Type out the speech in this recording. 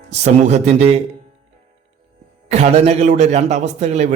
സമൂഹത്തിന്റെ ഘടനകളുടെ രണ്ടവസ്ഥകളെ.